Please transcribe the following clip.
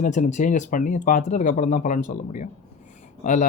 சின்ன சின்ன சேஞ்சஸ் பண்ணி பார்த்துட்டு அதுக்கப்புறம் தான் பலன் சொல்ல முடியும். அதில்.